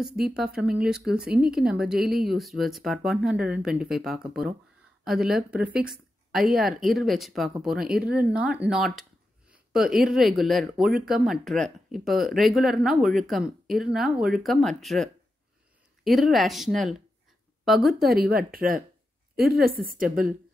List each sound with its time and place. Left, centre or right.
0.0 s speech: centre
18.0 s a woman's voice: right